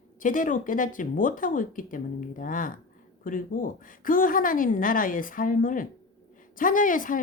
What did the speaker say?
제대로 깨닫지 못하고 있기 때문입니다. 그리고 그 하나님 나라의 삶을 자녀의 삶